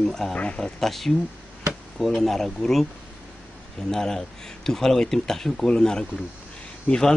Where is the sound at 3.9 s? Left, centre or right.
Centre.